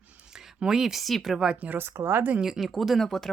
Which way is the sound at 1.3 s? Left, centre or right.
Centre.